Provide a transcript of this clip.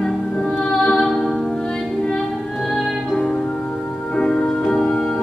Love would never die.